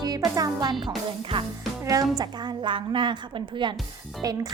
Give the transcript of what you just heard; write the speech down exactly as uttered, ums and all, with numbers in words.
ชีวิตประจำวันของเอิญค่ะ เริ่มจากการล้างหน้าค่ะเพื่อนๆ เป็น